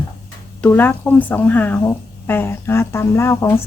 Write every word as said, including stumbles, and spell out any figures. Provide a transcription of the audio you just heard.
ตุลาคมสองห้าหกแปดนะคะตำเล่าของ